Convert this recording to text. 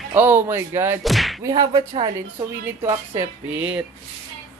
Oh my God. We have a challenge, so we need to accept it.